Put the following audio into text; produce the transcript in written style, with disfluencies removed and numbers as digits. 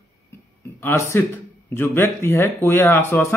आश्रित जो व्यक्ति है को यह आश्वासन।